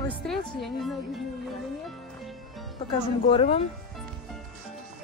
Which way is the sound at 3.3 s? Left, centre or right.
Centre.